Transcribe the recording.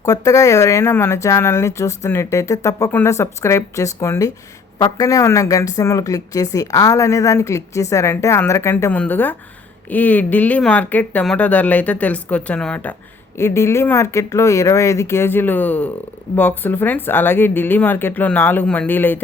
కొత్తగా ఎవరైనా మన ఛానల్ని చూస్తున్నట్టయితే తప్పకుండా సబ్స్క్రైబ్ చేసుకోండి. పక్కనే ఉన్న గంట సింబల్ క్లిక్ చేసి ఆల్ అనే దాన్ని క్లిక్ చేశారంటే అందరికంటే ముందుగా ఈ ఢిల్లీ మార్కెట్ టమోటా ధరలు అయితే తెలుసుకోవచ్చు అనమాట. ఈ ఢిల్లీ మార్కెట్లో 25 కేజీలు బాక్సులు ఫ్రెండ్స్. అలాగే ఢిల్లీ మార్కెట్లో 4 మండీలు అయితే.